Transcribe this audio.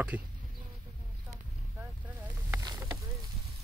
Aquí.